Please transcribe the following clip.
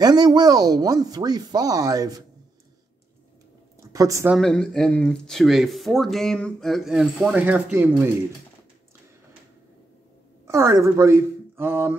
And they will. 1-3-5 puts them into a 4-game and 4.5 game lead. All right, everybody.